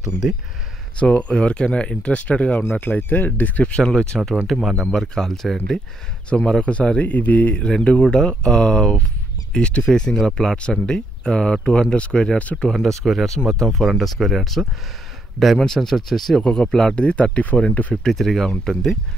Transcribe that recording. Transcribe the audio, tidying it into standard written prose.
ఉంది. సో ఎవరికైనా ఇంట్రెస్టెడ్గా ఉన్నట్లయితే డిస్క్రిప్షన్లో ఇచ్చినటువంటి మా నెంబర్ కాల్ చేయండి. సో మరొకసారి ఇవి రెండు కూడా ఈస్ట్ ఫేసింగ్ గల ప్లాట్స్ అండి. 200 square yards, 200 square yards, మొత్తం 400 square yards. Dimensions వచ్చేసి ఒక్కొక్క ప్లాట్ది 34 into 53గా ఉంటుంది.